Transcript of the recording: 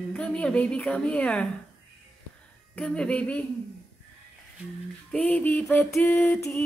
Come here, baby. Come here. Come here, baby. Baby Patootie.